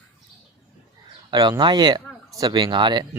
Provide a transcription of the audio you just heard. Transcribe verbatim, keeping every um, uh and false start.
အဲ့တော့ငါရဲ့ဆံပင်ကတဲ့။